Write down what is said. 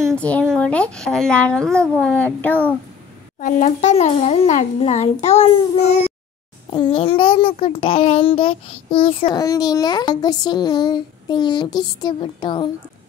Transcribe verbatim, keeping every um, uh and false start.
കൂടെ നടന്നു പോകട്ടോ. വന്നപ്പോ ഞങ്ങൾ നടന്നാട്ടോ വന്ന്. എങ്ങനെയുണ്ടായിരുന്നു കൂട്ടുകാരെ ഈ സ്വാതന്ത്ര്യ ആഘോഷങ്ങൾ? നിങ്ങൾക്ക് ഇഷ്ടപ്പെട്ടോ?